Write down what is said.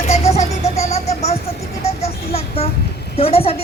त्याच्यासाठी तर त्याला त्या बसचं तिकीटच जास्ती लागतं, तेवढ्यासाठी.